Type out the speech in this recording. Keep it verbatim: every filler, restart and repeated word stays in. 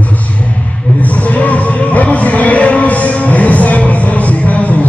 Damas y caballeros, ahí está para todos los invitados.